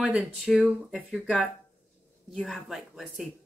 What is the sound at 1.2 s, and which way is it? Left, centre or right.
Speech, centre.